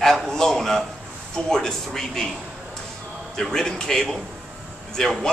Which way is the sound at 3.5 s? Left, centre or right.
Centre.